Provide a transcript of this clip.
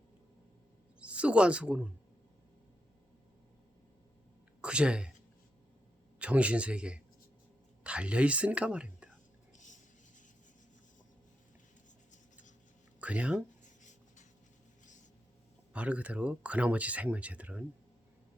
쓰고 안 쓰고는 그자의 정신세계에 달려있으니까 말입니다. 그냥 말 그대로 그 나머지 생명체들은.